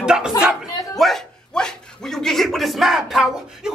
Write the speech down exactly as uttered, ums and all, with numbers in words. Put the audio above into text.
Double tapping. What? What? When you get hit with this mind power, you.